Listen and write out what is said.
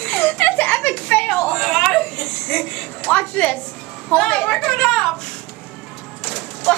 That's an epic fail. Watch this. Hold it. We're going up.